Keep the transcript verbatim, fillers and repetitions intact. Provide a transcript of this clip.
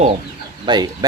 ได้